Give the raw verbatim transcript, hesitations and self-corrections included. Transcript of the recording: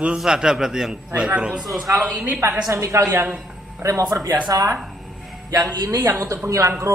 Khusus ada berarti yang buat krom. Cairan khusus. Kalau ini pakai chemical yang remover biasa, yang ini yang untuk penghilang krom.